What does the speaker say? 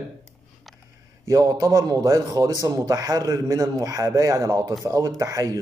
يعتبر موضوعيا خالصا متحرر من المحاباة، يعني العاطفة أو التحيز.